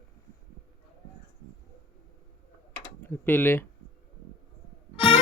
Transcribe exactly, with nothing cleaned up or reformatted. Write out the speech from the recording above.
পেলে।